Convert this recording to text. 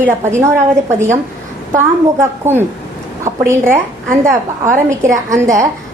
11வது பதிகம் பாம்புகக்கும் அப்படின்ற அந்த ஆரம்பிக்கிற அந்த